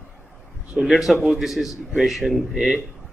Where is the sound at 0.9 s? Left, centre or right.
Centre.